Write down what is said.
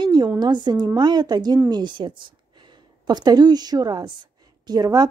У нас занимает 1 месяц. Повторю еще раз. Первая